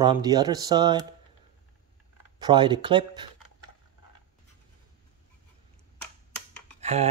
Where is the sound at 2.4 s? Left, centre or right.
Centre.